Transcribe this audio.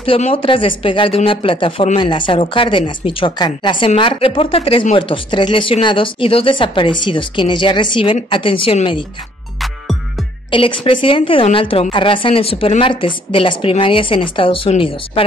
Desplomó tras despegar de una plataforma en Lázaro Cárdenas, Michoacán. La SEMAR reporta 3 muertos, 3 lesionados y 2 desaparecidos, quienes ya reciben atención médica. El expresidente Donald Trump arrasa en el supermartes de las primarias en Estados Unidos para